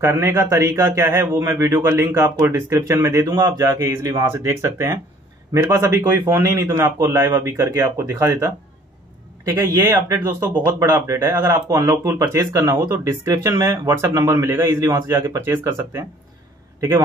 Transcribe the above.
करने का तरीका क्या है वो मैं वीडियो का लिंक आपको डिस्क्रिप्शन में दे दूंगा, आप जाके इजीली वहां से देख सकते हैं। मेरे पास अभी कोई फ़ोन नहीं तो मैं आपको लाइव अभी करके आपको दिखा देता, ठीक है। ये अपडेट दोस्तों बहुत बड़ा अपडेट है। अगर आपको unlock tool purchase करना हो तो डिस्क्रिप्शन में व्हाट्सएप नंबर मिलेगा, इजीली वहां से जाके परचेज कर सकते हैं, ठीक है।